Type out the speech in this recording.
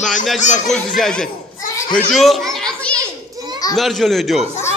مع النجمة خذ جائزة. هدوء، نرجو الهدوء.